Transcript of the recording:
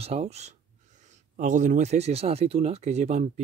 Algo de nueces y esas aceitunas que llevan.